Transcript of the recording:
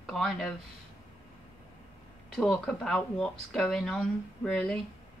Kind of talk about what's going on, really.